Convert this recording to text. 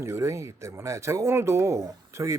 요령이기 때문에 제가 오늘도 저기.